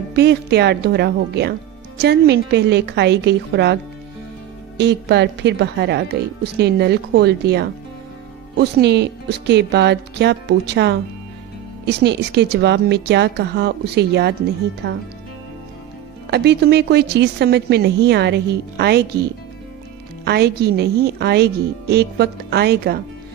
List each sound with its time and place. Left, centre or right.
0.1 s speech: right
4.7 s speech: right
16.3 s speech: right
20.2 s speech: right